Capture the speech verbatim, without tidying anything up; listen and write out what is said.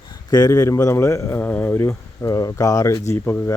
കയറി വരുമ്പോൾ നമ്മൾ ഒരു കാറ്, ജീപ്പൊക്കെ.